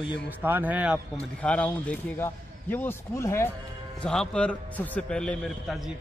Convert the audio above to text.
ये वो स्थान है, आपको मैं दिखा रहा हूँ, देखिएगा। ये वो स्कूल है जहाँ पर सबसे पहले मेरे पिताजी।